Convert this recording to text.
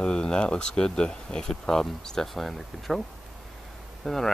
Other than that, looks good. The aphid problem is definitely under control. And then